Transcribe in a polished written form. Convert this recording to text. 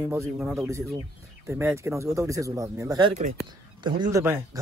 ہوسی، انہاں تہاکوں ݙسیسوں۔ تے میچ کیݙاں ہوسی، او تہاکوں ݙسیسوں لازمی۔ اللہ خیر کرے۔ تے ہݨ ڄلدے پئے۔